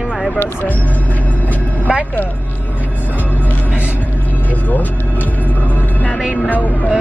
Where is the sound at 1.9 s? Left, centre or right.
Centre.